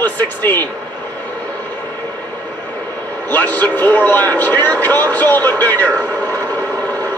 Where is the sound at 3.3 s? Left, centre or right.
Left.